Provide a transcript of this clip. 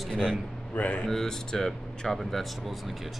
Skinning moose to chopping vegetables in the kitchen.